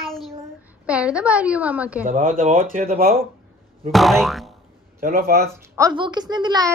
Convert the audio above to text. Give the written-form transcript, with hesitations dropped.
पैर दबा रही हो मामा के? दबाओ दबाओ, अच्छे दबाओ, रुको नहीं, चलो फास्ट। और वो किसने दिलाया?